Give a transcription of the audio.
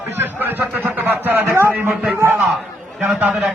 বিশেষ করে ছোট্ট ছোট্ট বাচ্চারা দেখছেন এই মুহূর্তে খেলা, যেন তাদের।